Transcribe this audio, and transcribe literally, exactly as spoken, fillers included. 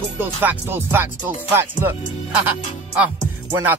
Those facts, those facts, those facts, look. uh, when I